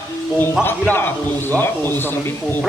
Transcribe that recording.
ปู่พระพิราบปู่เสือปู่สมิงปู่พ